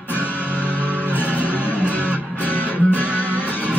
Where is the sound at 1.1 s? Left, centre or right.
Left.